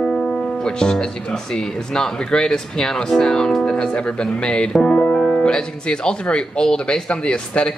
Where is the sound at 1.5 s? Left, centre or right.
Centre.